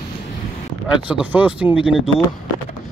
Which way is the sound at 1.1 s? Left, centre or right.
Centre.